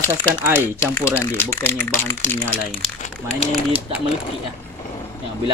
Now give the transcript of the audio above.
Asaskan air campuran dia, bukannya bahan kimia lain. Maknanya dia tak melekit lah. Ya, bila